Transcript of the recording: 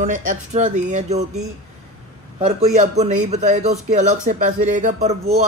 उन्होंने एक्स्ट्रा दी हैं, जो कि हर कोई आपको नहीं बताएगा, उसके अलग से पैसे लेगा, पर वो।